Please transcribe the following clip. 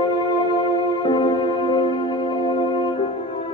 (no speech)